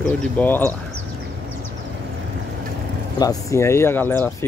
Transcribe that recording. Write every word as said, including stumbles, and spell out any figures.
Show de bola. Pracinha aí, a galera fica.